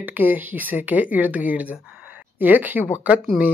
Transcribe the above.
के हिस्से के इर्द गिर्द एक ही वक्त में।